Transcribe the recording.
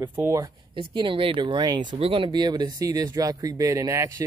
Before, it's getting ready to rain, so we're going to be able to see this dry creek bed in action.